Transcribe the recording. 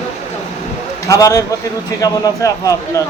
খাবারের প্রতি রুচি কেমন আছে আপা আপনার?